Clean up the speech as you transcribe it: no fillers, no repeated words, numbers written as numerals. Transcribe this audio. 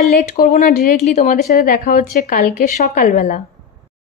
Late করবো না, directly তোমাদের সাথে দেখা হচ্ছে কালকে সকালবেলা।